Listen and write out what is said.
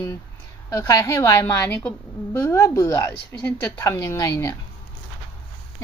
ใครให้ไวน์มานี่ก็เบื่อเบื่อฉันจะทำยังไงเนี่ย